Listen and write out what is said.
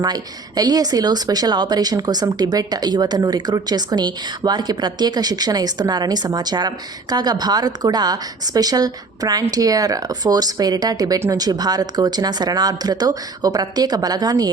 ఉన్నాయి. ఎల్ఏసీలో special operation కోసం Tibet యువతను రిక్రూట్ చేసుకుని వారికి ప్రత్యేక శిక్షణ ఇస్తున్నారని సమాచారం. కాగా భారత్ కూడా special frontier force పేరిట టిబెట్ నుంచి భారత్కు వచ్చిన శరణార్థులతో ఓ ప్రత్యేక బలగాన్ని